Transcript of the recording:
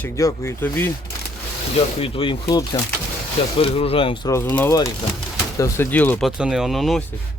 Дякую тобі, дякую твоїм хлопцям. Зараз перегружаємо сразу на варіка. Це все діло пацани воно носять.